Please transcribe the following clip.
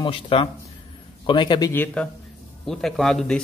Mostrar como é que habilita o teclado desse.